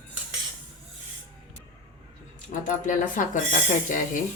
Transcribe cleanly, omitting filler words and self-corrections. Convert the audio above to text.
आता आपल्याला साखर टाकायची आहे.